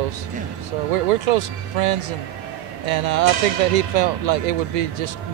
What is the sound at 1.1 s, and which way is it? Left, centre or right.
Speech, right.